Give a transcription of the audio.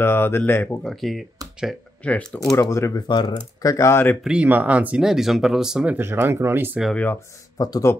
dell'epoca, che, cioè, certo, ora potrebbe far cacare. Prima, anzi, in Edison paradossalmente c'era anche una lista che aveva fatto top.